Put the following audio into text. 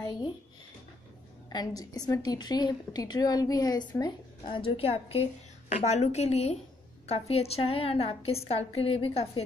है ये। एंड इसमें tea tree oil भी है इसमें, जो कि आपके बालों के लिए काफ़ी अच्छा है एंड आपके स्कैल्प के लिए भी काफ़ी।